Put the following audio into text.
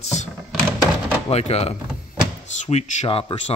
It's like a sweet shop or something.